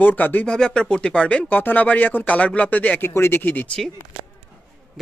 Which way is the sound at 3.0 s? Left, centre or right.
Left.